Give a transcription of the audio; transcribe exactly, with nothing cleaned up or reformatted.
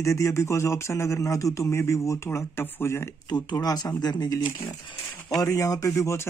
दे दिया, because option अगर ना दूँ तो मे बी वो थोड़ा टफ हो जाए, तो थोड़ा आसान करने के लिए किया। और यहाँ पे भी बहुत।